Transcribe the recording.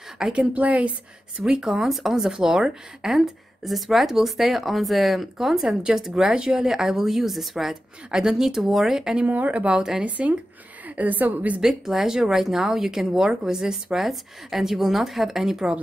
I can place 3 cones on the floor and the thread will stay on the cones, and just gradually I will use the thread. I don't need to worry anymore about anything. So with big pleasure right now you can work with these threads and you will not have any problem.